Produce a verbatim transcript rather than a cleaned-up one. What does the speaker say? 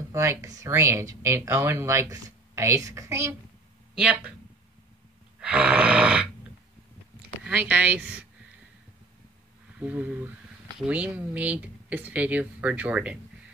Likes ranch and Owen likes ice cream? Yep. Hi guys. We made this video for Jordan.